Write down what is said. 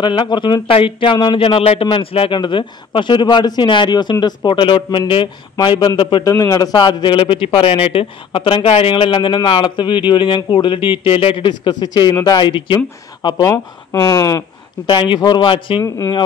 അല്ല, കുറച്ചുകൂടി ടൈറ്റ് ആണെന്നാണ് ജനറലായിട്ട് മനസ്സിലാക്കേണ്ടത്. പക്ഷേ ഒരുപാട് സിനാരിയോസ് ഉണ്ട് സ്പോട്ട് അലോട്ട്മെൻറ്റുമായി ബന്ധപ്പെട്ട് നിങ്ങളുടെ സാധ്യതകളെ പറ്റി പറയാനായിട്ട്. അത്തരം കാര്യങ്ങളെല്ലാം തന്നെ നാളത്തെ വീഡിയോയിൽ ഞാൻ കൂടുതൽ ഡീറ്റെയിൽ ആയിട്ട് ഡിസ്കസ് ചെയ്യുന്നതായിരിക്കും. അപ്പോൾ thank you for watching.